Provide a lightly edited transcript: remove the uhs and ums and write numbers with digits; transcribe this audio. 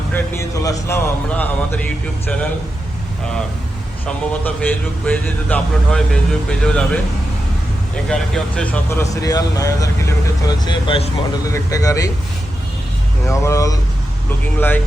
Update নিয়ে চলে আসলাম আমরা আমাদের ইউটিউব চ্যানেল, সম্ভবত ফেসবুক পেজে যদি আপলোড হয় ফেসবুক পেজেও যাবে। এই গাড়িটি হচ্ছে 17 সিরিয়াল, 9000 কিলোমিটার চলেছে, 22 মডেলের একটা গাড়ি। Overall looking like.